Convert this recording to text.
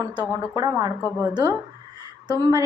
ತೊಗೊಂಡು ಕೂಡ ಮಾಡ್ಕೋಬೋದು. ತುಂಬಾ.